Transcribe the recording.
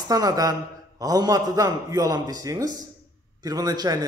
Астанадан, Алматыдан үй алам десеңіз, первоначальный.